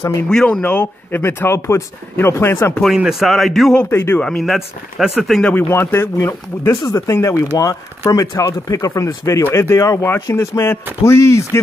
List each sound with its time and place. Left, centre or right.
0.3 s speech: centre; by 2.7 s left
3.1 s speech: centre
3.9 s speech: left
4.2 s speech: centre
5.4 s speech: left